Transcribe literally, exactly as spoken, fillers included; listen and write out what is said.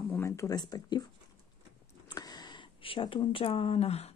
Momentul respectiv. Și atunci, na,